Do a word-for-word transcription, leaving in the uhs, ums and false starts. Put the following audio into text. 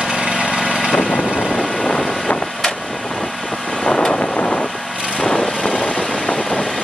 (no speech)